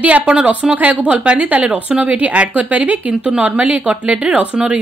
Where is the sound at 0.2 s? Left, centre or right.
Right.